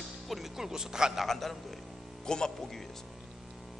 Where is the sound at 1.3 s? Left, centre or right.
Centre.